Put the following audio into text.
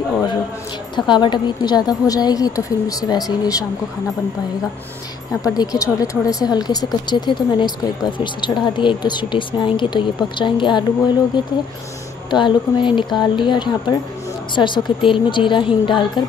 और थकावट अभी इतनी ज़्यादा हो जाएगी तो फिर मुझसे वैसे ही नहीं शाम को खाना बन पाएगा। यहाँ पर देखिए छोले थोड़े से हल्के से कच्चे थे तो मैंने इसको एक बार फिर से चढ़ा दिया। एक दो सीटी इसमें आएंगी तो ये पक जाएंगे। आलू बॉयल हो गए थे तो आलू को मैंने निकाल लिया और यहाँ पर सरसों के तेल में जीरा हींग डालकर।